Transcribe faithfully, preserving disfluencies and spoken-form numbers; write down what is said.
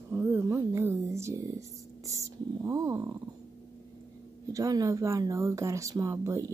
Ooh, my nose is just small. Did y'all know if y'all nose got a small butt,